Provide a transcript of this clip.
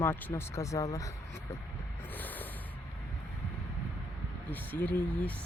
Смачно сказала. І сірий їсть.